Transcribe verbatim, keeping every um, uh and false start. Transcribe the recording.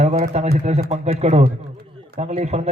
खरोखरच चांगलं क्षेत्ररक्षण पंकज कडून, चांगली फलंदाजी.